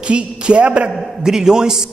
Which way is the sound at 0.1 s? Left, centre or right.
Right.